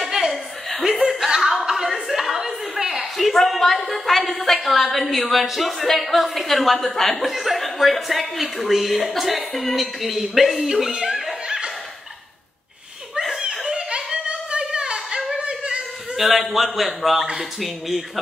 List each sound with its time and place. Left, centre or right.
0.3 s chuckle: centre
2.0 s speech: centre
10.7 s speech: centre
11.4 s laughter: centre
13.7 s a sound: right
16.2 s speech: centre